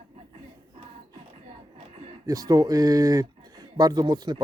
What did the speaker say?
Jest to bardzo mocny.